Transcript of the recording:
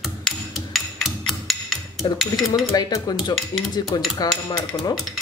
அது குடிக்கும்போது லைட்டாக கொஞ்சம் இஞ்சி கொஞ்சம் காரமாக இருக்கணும்.